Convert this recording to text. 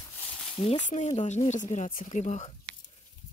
Местные должны разбираться в грибах.